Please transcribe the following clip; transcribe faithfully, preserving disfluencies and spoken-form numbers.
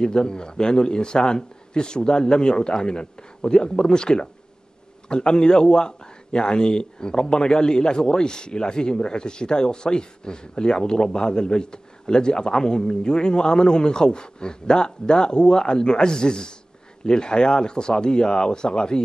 جدا بأنه الإنسان في السودان لم يعد آمنا، ودي أكبر مشكلة. الأمن ده هو يعني ربنا قال لإلاف قريش إلافهم رحلة الشتاء والصيف فليعبدوا رب هذا البيت الذي أطعمهم من جوع وآمنهم من خوف. ده ده هو المعزز للحياة الاقتصادية والثقافية.